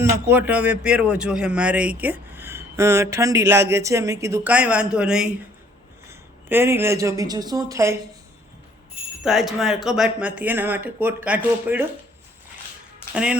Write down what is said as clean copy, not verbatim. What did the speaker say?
કોટ હવે પહેરવો જોઈએ મારે, એ કે ઠંડી લાગે છે. મેં કીધું કાંઈ વાંધો નહીં, પહેરી લેજો, બીજું શું થાય. તો આજ મારે કબાટમાંથી એના માટે કોટ કાઢવો પડ્યો અને એનો.